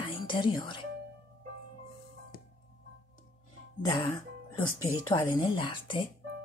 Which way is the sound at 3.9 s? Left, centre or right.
Centre.